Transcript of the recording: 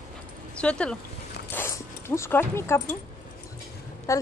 Suéltalo. Don't scratch me, cabrón.